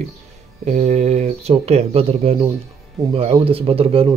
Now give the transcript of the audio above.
توقيع بدر بانون ومع عودة بدر بانون.